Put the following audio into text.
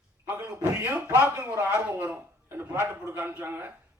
மக்களுக்கு புரியும், பார்க்க ஒரு ஆர்வம் வரும். ரெண்டு பாட்டு போட்டு காமிச்சாங்க.